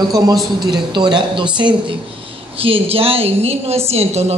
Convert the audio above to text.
Como su directora docente, quien ya en 1990.